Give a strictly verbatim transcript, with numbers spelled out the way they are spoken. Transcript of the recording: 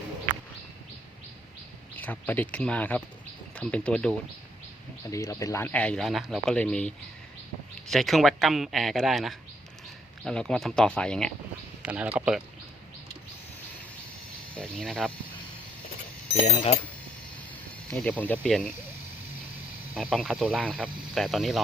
ครับประดิษฐ์ขึ้นมาครับทำเป็นตัวดูด พอดีเราเป็นร้านแอร์อยู่แล้วนะเราก็เลยมี ใช้เครื่อง vacuum แอร์ก็ได้นะ แล้วเราก็มาทำต่อสายอย่างเงี้ยจากนั้นเราก็เปิด เปิดอย่างนี้นะครับ เตรียมครับ นี่เดี๋ยวผมจะเปลี่ยน ไม้ปั๊มคลัตช์ตัวล่างครับแต่ตอนนี้เรา